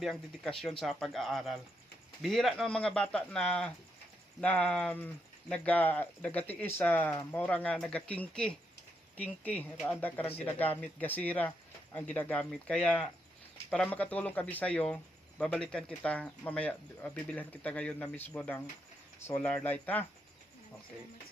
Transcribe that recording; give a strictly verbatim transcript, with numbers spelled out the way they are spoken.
Ang dedikasyon sa pag-aaral. Bihira ng mga bata na na naga nagatiis sa mora nga nagakingki. Kinki raanda karang ginagamit, gasira ang ginagamit. Kaya para makatulong kami sa iyo, babalikan kita mamaya, uh, bibilhan kita ngayon na mismo ng solar light, ha. Okay.